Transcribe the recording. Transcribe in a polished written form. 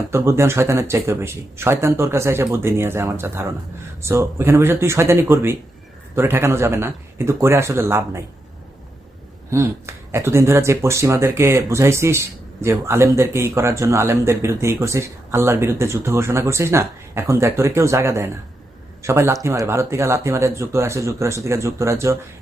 তোর বুদ্ধি এখন শয়তানের চাইতেও বেশি। শয়তান তোর কাছে এসে বুদ্ধি নিয়ে যায়, আমার যা ধারণা। সো ওইখানে বসে তুই শয়তানি করবি, তোরে ঠেকানো যাবে না, কিন্তু করে আসলে লাভ নাই। এতদিন ধরে যে পশ্চিমাদেরকে বুঝাইছিস যে আলেমদেরকে ই করার জন্য আলেমদের বিরুদ্ধে ই করছিস, আল্লাহর বিরুদ্ধে যুদ্ধ ঘোষণা করছিস না, এখন দেখ তোরে কেউ জায়গা দেয় না, সবাই লাথি মারে, ভারত থেকে লাথি মারে যুক্তরাষ্ট্র, যুক্তরাষ্ট্র থেকে যুক্তরাজ্য।